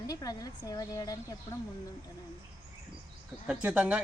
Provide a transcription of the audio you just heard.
ప్రజలకు సేవ చేయడానికి ఎప్పుడూ ముందుంటానండి. ఖచ్చితంగా.